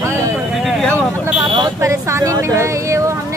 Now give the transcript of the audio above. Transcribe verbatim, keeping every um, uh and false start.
मतलब आप बहुत परेशानी में हैं, ये वो हमने।